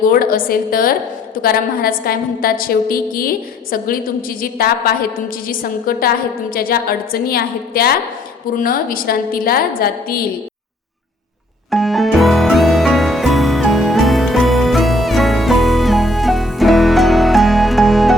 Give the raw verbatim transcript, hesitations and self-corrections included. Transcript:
गोड असेल तर तुकाराम महाराज काय म्हणतात शेवटी की सगळी तुमची जी ताप आहे, तुमची जी संकटं आहेत, तुमच्या ज्या अडचणी आहेत त्या पूर्ण विश्रांतीला जातील.